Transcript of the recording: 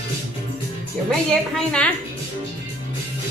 เดี๋ยวแม่เย็บให้นะ